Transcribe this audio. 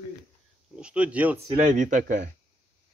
Ну что делать, селяви такая.